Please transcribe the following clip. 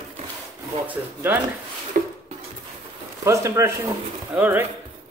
Box is done. First impression, alright.